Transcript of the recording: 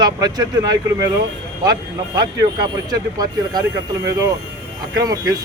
ప్రత్యర్థి నాయకుల మీద, పార్టీ యొక్క ప్రత్యర్థి పార్టీల కార్యకర్తల మీద అక్రమ కేసు.